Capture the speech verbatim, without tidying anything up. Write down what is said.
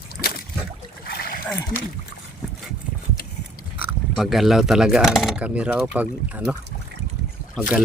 Magalaw talaga ang kamera o pag ano, magalaw.